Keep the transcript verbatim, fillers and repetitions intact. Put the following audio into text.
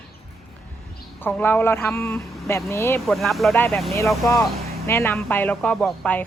ของเราเราทำแบบนี้ผลลัพธ์เราได้แบบนี้เราก็แนะนำไปแล้วก็บอกไป